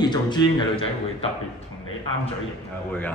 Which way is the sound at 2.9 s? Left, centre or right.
Centre.